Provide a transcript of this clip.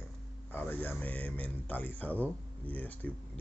Ahora ya me he mentalizado y estoy.